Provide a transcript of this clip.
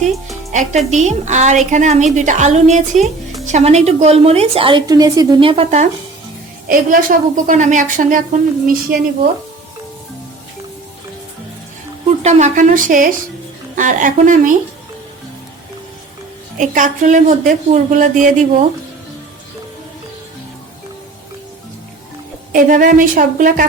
একটা ডিম, আর এখানে আমি দুইটা আলু নিয়েছি, সামান্য একটু গোলমরিচ আর একটু নিয়েছি ধনিয়া পাতা। এগুলো সব উপকরণ আমি একসঙ্গে এখন মিশিয়ে নিব। পুরটা মাখানো শেষ। আর এখন আমি এই কাঁকরোলের মধ্যে পুরগুলো দিয়ে দিব। এভাবে আমি সবগুলো।